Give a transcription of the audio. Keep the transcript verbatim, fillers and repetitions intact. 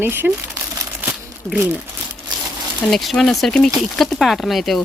Green. Next one వచ్చేసరికి మీకు ikat pattern అయితే.